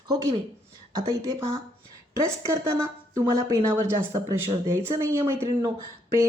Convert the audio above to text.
हो की नाही? आता इथे पहा, ट्रेस करताना तुम्हाला पेनावर जास्त प्रेशर द्यायचं नाही आहे मैत्रिणींनो. पेन.